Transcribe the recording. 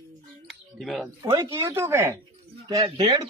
कोई कियो तो के 1.5।